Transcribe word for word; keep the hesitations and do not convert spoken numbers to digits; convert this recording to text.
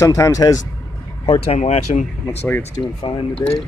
Sometimes has hard time latching. Looks like it's doing fine today.